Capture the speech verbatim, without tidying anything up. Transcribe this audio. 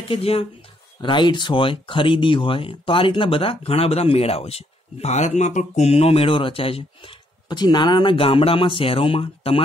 કે જ્યાં રાઇડ્સ હોય, ખરીદી હોય, તો આ રીતના બધા ઘણા બધા મેળા હોય છે. ભારતમાં પણ કુંભનો મેળો રચાય છે. પછી નાના નાના ગામડામાં, શહેરોમાં તમારા.